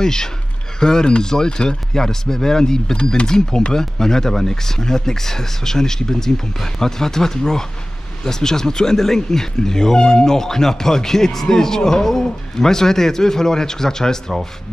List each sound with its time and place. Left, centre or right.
0.0 s speech: centre